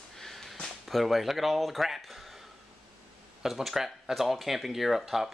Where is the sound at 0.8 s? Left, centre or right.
Centre.